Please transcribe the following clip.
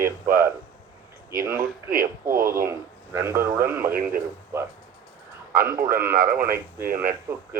சேர்ப்பார். இன்புற்று எப்போதும் நண்பருடன் மகிழ்ந்திருப்பார். அன்புடன் அரவணைத்து நட்புக்கு.